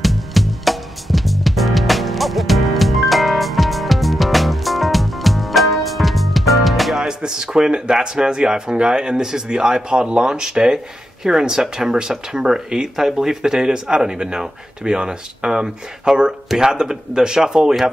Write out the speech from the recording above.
Hey guys, this is Quinn, that's Snazzy iPhone Guy, and this is the iPod launch day here in September 8th, I believe the date is. I don't even know, to be honest. However, we had the shuffle, we have